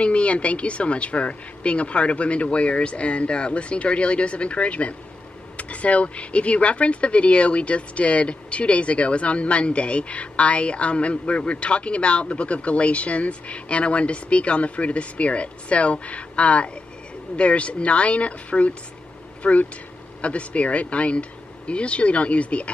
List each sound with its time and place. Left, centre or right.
0.0 s speech: left